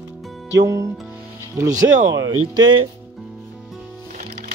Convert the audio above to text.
띠용 눌러주세요. 일대.